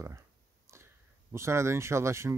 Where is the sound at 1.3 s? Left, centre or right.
Right.